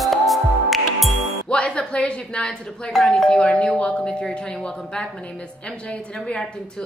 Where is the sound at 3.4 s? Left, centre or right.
Centre.